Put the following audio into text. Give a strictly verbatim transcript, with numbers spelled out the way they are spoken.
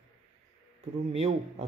Para o meu.